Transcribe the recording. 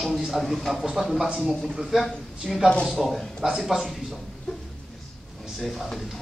Marchandise avec la prostate, le maximum qu'on peut faire, c'est une cadence horaire. Là, c'est pas suffisant. On sait avec les.